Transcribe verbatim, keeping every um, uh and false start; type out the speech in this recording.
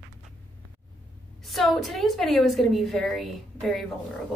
So today's video is gonna be very, very vulnerable.